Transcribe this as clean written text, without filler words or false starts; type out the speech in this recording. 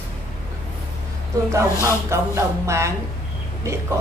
Tôi cầu mong cộng đồng mạng biết.